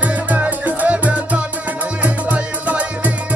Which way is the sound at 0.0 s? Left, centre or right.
Right.